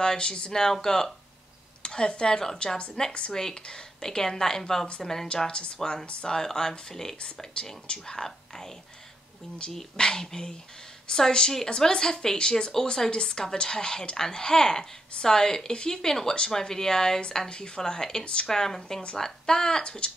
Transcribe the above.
So she's now got her third lot of jabs next week, but again that involves the meningitis one, so I'm fully expecting to have a whingy baby. So she, as well as her feet, she has also discovered her head and hair. So if you've been watching my videos and if you follow her Instagram and things like that, which